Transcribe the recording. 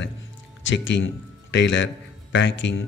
Checking, Taylor, packing.